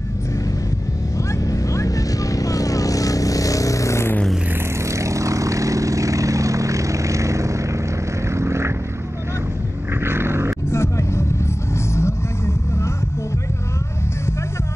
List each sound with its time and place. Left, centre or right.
1.3 s vehicle: left
4.8 s vehicle: right
10.0 s a sound: right
10.7 s music: left
11.7 s vehicle: left